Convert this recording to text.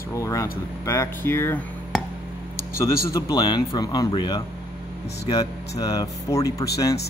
Let's roll around to the back here. So this is a blend from Umbria. This has got 40%